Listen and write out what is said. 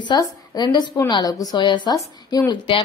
Sauce, 2 spoon அளவுக்கு soya sauce, இவங்களுக்கு.